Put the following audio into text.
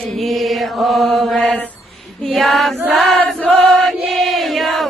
Овес, як задзвонія.